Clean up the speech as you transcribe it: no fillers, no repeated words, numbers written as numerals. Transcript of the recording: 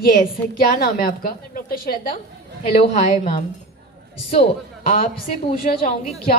Yes, क्या नाम है आपका? Doctor Shraddha. Hello, hi ma'am. So आपसे पूछना चाहूँगी, क्या